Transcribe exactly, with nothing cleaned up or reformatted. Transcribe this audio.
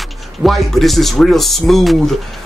white, but it's this real smooth.